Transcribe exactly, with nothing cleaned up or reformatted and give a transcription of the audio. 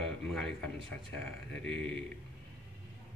Mengalirkan saja. Jadi.